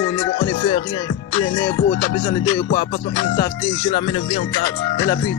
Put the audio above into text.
Négro, on ne fait rien. T'es négro, t'as besoin de quoi? Passe-moi une tafté, je la mène bien en quatre. Et la.